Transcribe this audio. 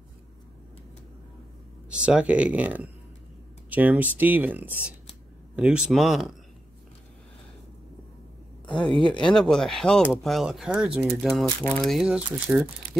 Saka again. Jeremy Stevens. Usman. You end up with a hell of a pile of cards when you're done with one of these, that's for sure.